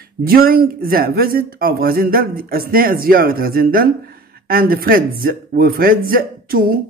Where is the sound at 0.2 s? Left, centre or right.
Right.